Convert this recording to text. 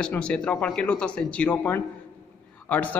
ક્ષેત્રફળ કેટલું થશે? 0.68.